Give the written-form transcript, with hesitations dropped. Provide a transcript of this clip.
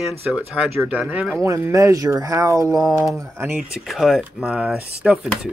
So it's hydrodynamic. I want to measure how long I need to cut my stuffing to.